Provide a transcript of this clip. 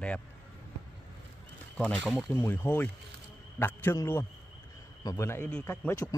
Đẹp. Con này có một cái mùi hôi đặc trưng luôn. Mà vừa nãy đi cách mấy chục.